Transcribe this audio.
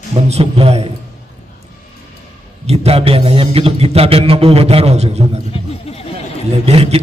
મનસુખભાઈ, ગીતાબેન, એમ કીધું ગીતાબેનનો બહુ વધારો છે જુનાગઢમાં, એટલે બે.